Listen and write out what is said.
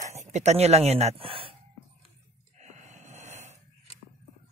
Higpitan nyo lang yung nut.